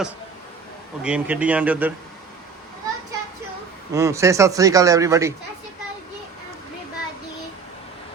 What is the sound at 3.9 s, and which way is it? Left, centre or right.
Speech, centre.